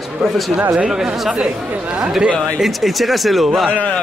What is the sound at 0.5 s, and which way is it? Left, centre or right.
Speech, right.